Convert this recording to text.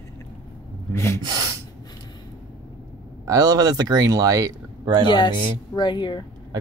I love how that's the green light right on me. Yes, right here.